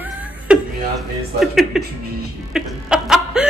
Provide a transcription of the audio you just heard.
Dünyanın en saçma üçüncü işi.